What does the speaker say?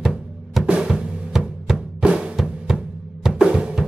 (no speech)